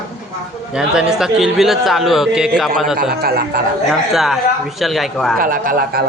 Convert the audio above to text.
यांचा नुसता किलबिलच चालू आहे केक कापायचा. काला काला काला. यांचा विशाल गायकवाड. काला काला काला.